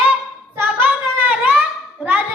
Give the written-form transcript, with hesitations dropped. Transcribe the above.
सभा करणारे. राजा.